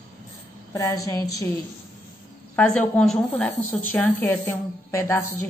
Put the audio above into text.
Pra gente fazer o conjunto, né, com sutiã, que tem um pedaço de